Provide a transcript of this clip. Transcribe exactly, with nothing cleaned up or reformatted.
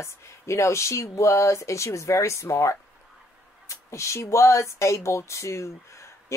You know, she was, and she was very smart. She was able to, you